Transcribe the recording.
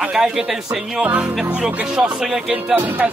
Acá el que te enseñó, te juro que yo soy el que entra descalzo.